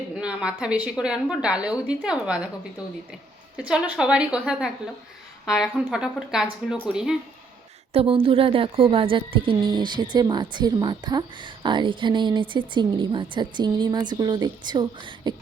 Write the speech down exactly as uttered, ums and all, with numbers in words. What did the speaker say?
মাথা বেশি করে আনবো, ডালেও দিতে আবার বাঁধাকপিতেও দিতে। তো চলো, সবারই কথা থাকলো, আর এখন ফটাফট কাজগুলো করি। হ্যাঁ, তো বন্ধুরা দেখো, বাজার থেকে নিয়ে এসেছে মাছের মাথা, আর এখানে এনেছে চিংড়ি মাছ। আর চিংড়ি মাছগুলো দেখছো একটু।